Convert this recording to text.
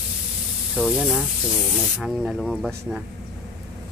So yan na. So may hangin na lumabas na.